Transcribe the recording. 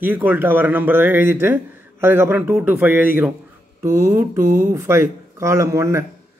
ஈக்குவல்ட்டாக வர நம்பரை எழுதிட்டு அதுக்கப்புறம் 2 2 5 எழுதிக்கிறோம். 2 2 5 காலம் 1.